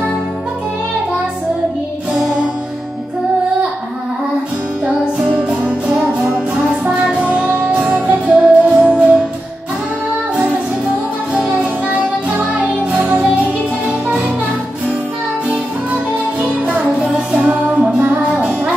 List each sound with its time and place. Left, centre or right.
4.8 s music: centre
7.1 s music: centre
16.6 s music: right
17.5 s music: right